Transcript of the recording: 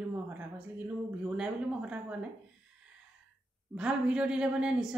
মই হতাশ হৈছিলোঁ, কিন্তু মোৰ ভিউ নাই বুলি মই হতাশ হোৱা নাই। ভাল ভিডিঅ' দিলে মানে নিশ্চয়।